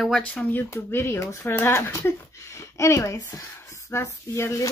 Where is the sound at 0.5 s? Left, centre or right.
Left.